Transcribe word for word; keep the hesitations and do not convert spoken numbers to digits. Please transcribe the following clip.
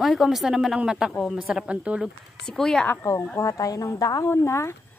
Ay, kamusta naman ang mata ko? Masarap ang tulog. Si Kuya Akong, kuha tayo ng dahon na.